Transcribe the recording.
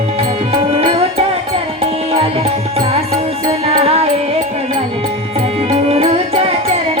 सद्गुरूच्या चरणी आल्या, सासू सुना एक झाल्या सद्गुरूच्या चरणी.